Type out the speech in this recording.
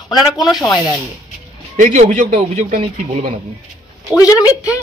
ওনারা কোনো সময় দেননি। এই যে অভিযোগটা নিয়ে কি বলবেন আপনি? অভিযোগ মিথ্যে।